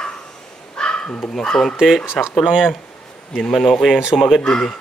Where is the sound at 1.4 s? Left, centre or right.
Centre.